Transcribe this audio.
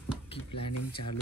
की प्लानिंग चालू.